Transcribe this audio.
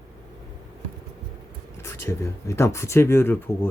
부채 비율. 일단 부채 비율을 보고.